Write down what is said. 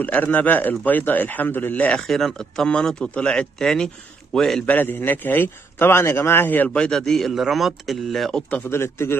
الأرنبة البيضة الحمد لله أخيرا اطمنت وطلعت تاني، والبلد هناك اهي. طبعا يا جماعة هي البيضة دي اللي رمت، القطة فضلت تجري.